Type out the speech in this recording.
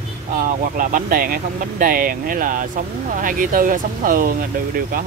Hoặc là bánh đèn hay không bánh đèn, hay là sóng 2 4 hay sóng thường đều đều có.